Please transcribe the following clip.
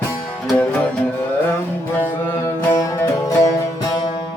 Gel bacım kızım.